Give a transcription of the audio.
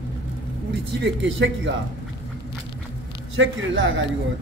우리 집에 개 새끼를 낳아가지고.